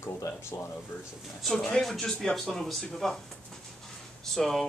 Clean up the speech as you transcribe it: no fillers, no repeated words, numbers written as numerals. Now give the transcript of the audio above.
Equal to epsilon over sigma. So K would just be epsilon over sigma bar. So.